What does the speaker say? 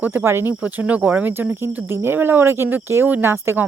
করতে পারেনি প্রচণ্ড গরমের জন্য, কিন্তু দিনের বেলা ওরা কিন্তু কেউ নাচতে কম।